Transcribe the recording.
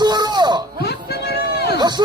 하라! 각성하라!